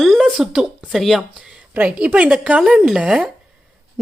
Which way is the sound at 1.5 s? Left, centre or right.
Right.